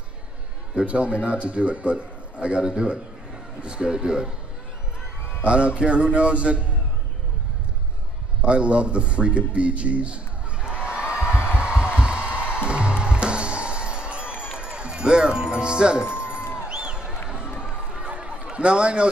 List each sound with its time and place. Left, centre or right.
0.8 s a man's voice: right
5.4 s a man's voice: right
8.4 s a man's voice: right
9.5 s a sound: right
11.5 s music: right
17.3 s a sound: right